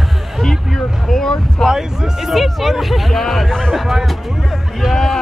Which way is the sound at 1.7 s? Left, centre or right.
Centre.